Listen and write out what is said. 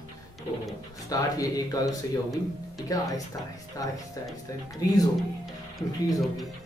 तो स्टार्ट ये $1 से ही होगी, ठीक है, आहिस्ता आहिस्ता आहिस्ता आहिस्ता इंक्रीज होगी, इंक्रीज होगी।